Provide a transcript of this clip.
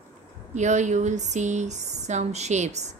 Here you will see some shapes.